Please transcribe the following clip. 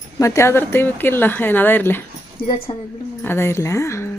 ಮತ್ತೆ ಯಾವ್ದಾರು ತೆಗಿಬೇಕಿಲ್ಲ ಏನು? ಅದ ಇರಲಿ. ಇದ ಚಂದ ಬಿಡು. ಅದ ಇರಲಿ.